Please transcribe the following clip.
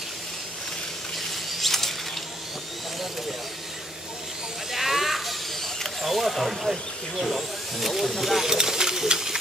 手啊手，哎，點個手？